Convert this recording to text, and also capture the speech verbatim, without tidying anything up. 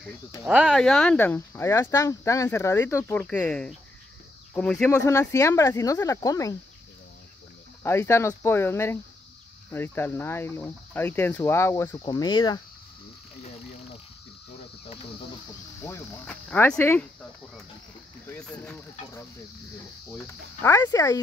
Ah, allá andan, allá están, están encerraditos porque como hicimos una siembra, si no se la comen. Ahí están los pollos, miren. Ahí está el nylon, ahí tienen su agua, su comida. Sí, ahí había una suscriptora que estaba preguntando por sus pollos, ma. Ah, sí. Ahí está el corralito. Y todavía tenemos el corral de, de los pollos. Ah, sí, ahí.